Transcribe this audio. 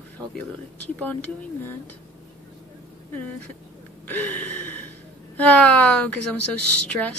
If I'll be able to keep on doing that. Oh, because I'm so stressed.